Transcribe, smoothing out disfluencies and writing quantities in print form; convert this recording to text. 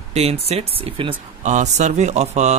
10 sets. If you know a survey of a